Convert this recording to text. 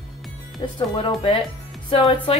Just a little bit. So it's like